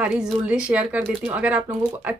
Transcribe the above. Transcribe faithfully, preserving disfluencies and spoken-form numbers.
सारी jewellery share कर देती हूँ। अगर आप लोगों को।